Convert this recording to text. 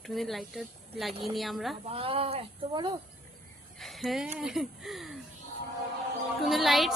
টুনির লাইটটা লাগিয়ে নিই আমরা। এত বড়। হ্যাঁ, টুনির লাইট।